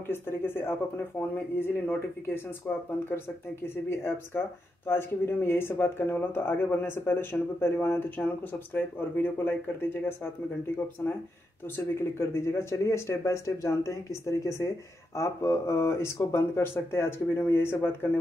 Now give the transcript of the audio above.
किस तरीके से आप अपने फ़ोन में इजीली नोटिफिकेशंस को आप बंद कर सकते हैं किसी भी ऐप्स का। तो आज की वीडियो में यही सब बात करने वाला हूँ। तो आगे बढ़ने से पहले चैनल पर पहली बार आए तो चैनल को सब्सक्राइब और वीडियो को लाइक कर दीजिएगा, साथ में घंटी का ऑप्शन है तो उसे भी क्लिक कर दीजिएगा। चलिए step by step जानते हैं किस तरीके से आप इसको बंद कर सकते हैं। आज की वीडियो में यही सब बात करने।